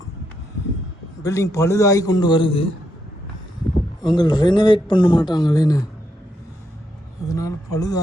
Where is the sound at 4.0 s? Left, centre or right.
Centre.